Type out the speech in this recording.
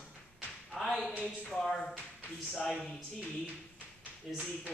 I h bar d psi dt is equal